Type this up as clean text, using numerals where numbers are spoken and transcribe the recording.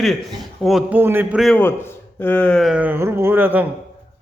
От, повний привод, грубо говоря, там.